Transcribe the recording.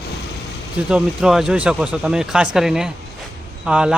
તો મિત્રો, આ જોઈ શકો છો તમે, ખાસ કરીને આ.